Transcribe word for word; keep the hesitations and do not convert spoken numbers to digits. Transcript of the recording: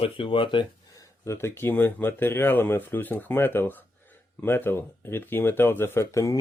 Працювати за такими матеріалами Fusing Metal, Metal, рідкий метал з ефектом.